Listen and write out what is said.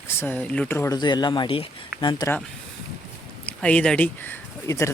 ಲೂಟ್ರ್ ಹೊಡೆದು ಎಲ್ಲ ಮಾಡಿ ನಂತರ 5 ಅಡಿ ಇದರ.